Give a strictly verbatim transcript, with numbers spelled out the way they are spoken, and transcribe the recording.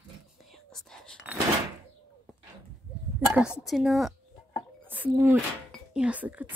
Ca să țină, să nu iasă cât.